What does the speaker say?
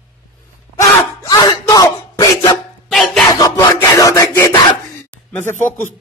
¡Ah! ¡Ah! ¡No! ¡Pinche pendejo! ¿Por qué no te quitas? Me hace focus.